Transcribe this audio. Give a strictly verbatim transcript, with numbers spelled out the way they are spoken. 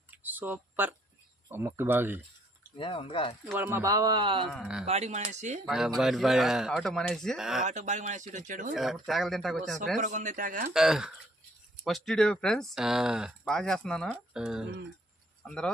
Super. మొక్కు బాగా. ఏ ఉందిగా. ఇవాళ మా బావ బాడీ మానేసి, బాడీ బాడీ. Auto మానేసి, ఆటో బాడీ మానేసి ఇటు వచ్చాడు. ఇప్పుడు తేగలు తింటాకు వచ్చాను ఫ్రెండ్స్. సూపర్ గా ఉంది తేగ. First video friends, బాగా చేస్తున్నాను. ఉమ్. అందరూ.